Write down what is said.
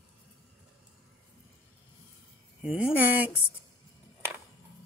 Who's next?